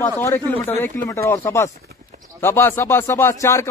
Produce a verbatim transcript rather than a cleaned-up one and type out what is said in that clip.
और एक किलोमीटर, एक किलोमीटर और। शाबाश शाबाश शाबाश शाबाश। चार।